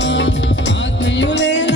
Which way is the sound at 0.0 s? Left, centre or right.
Left.